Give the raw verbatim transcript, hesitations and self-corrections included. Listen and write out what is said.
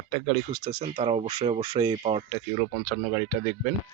ট্যাক গাড়ি খুঁজতেছেন, তারা অবশ্যই অবশ্যই এই পাওয়ারটেক ইউরো পঞ্চান্ন গাড়িটা দেখবেন।